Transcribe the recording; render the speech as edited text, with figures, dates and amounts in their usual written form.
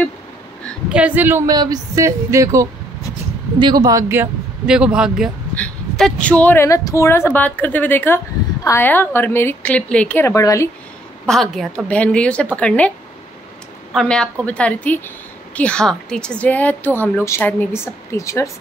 कैसे लूँ मैं अब इससे? देखो देखो भाग गया, देखो भाग गया। इतना चोर है ना, थोड़ा सा बात करते हुए देखा आया और मेरी क्लिप लेके रबड़ वाली भाग गया। तो बहन गई उसे पकड़ने। और मैं आपको बता रही थी कि हाँ टीचर्स डे है तो हम लोग शायद मे बी सब टीचर्स।